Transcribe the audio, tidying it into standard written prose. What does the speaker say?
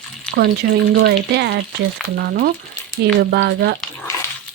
కొంచెం ఇంగువ అయితే యాడ్ చేసుకున్నాను. ఇవి బాగా.